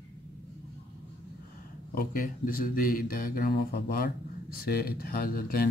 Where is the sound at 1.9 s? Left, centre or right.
Left.